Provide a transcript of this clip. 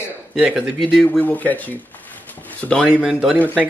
Yeah, because if you do, we will catch you. So don't even think.